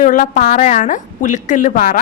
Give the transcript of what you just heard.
ഉള്ള പാറയാണ് പുലിക്കല്ല് പാറ.